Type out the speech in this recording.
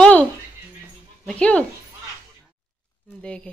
ଦେଖିବୁ, ଦେଖେ।